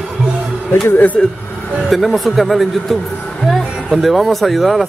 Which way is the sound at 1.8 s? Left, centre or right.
Centre.